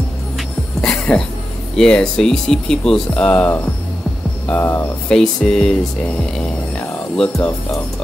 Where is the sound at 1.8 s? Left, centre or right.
Centre.